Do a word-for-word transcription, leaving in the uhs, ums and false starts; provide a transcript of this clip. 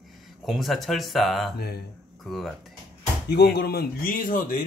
공사 철사 네. 그거 같아. 예. 이건 그러면 위에서 내려.